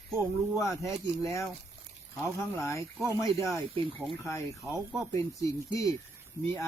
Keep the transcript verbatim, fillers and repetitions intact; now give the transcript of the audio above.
พระองค์รู้ว่าแท้จริงแล้ว เขาทั้งหลายก็ไม่ได้เป็นของใคร เขาก็เป็นสิ่งที่มี